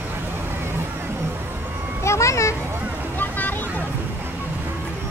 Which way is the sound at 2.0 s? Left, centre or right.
Left.